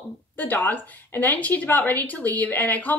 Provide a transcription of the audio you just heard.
the dogs, and then she's about ready to leave, and I call